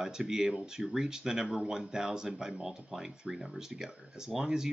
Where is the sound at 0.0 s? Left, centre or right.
Centre.